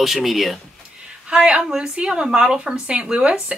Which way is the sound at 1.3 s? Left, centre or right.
Right.